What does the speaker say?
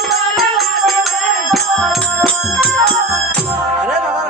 আরে দাদা।